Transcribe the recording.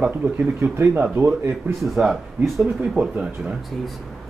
Tudo aquilo que o treinador precisar. Isso também foi importante, né? Sim, sim.